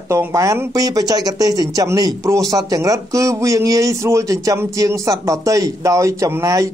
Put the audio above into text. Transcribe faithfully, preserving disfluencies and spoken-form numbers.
ទងបានពីបច្ចេកទេសចិញ្ចឹមនេះ ព្រោះសត្វចង្រិតគឺវាងាយស្រួលចិញ្ចឹមជាងសត្វដទៃ ដោយចំណាយ